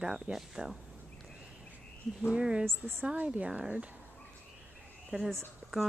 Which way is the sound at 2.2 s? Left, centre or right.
Right.